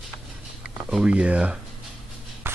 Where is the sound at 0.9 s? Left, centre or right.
Right.